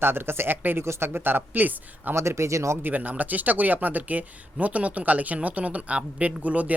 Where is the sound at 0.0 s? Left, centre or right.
Right.